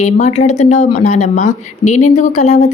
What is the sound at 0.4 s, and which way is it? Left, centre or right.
A woman's voice, left.